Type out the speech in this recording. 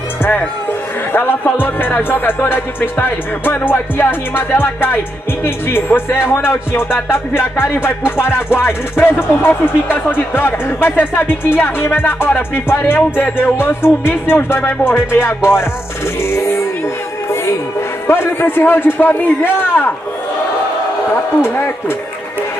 É. Ela falou que era jogadora de freestyle. Mano, aqui a rima dela cai. Entendi, você é Ronaldinho, dá tapa e vira cara e vai pro Paraguai. Preso por falsificação de droga, mas cê sabe que a rima é na hora. Free Fire é um dedo, eu lanço um míssil e os dois vai morrer meio agora. Barulho pra esse round, família! Papo reto.